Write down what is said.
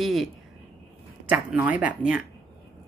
ที่ จัดน้อยแบบเนี้ย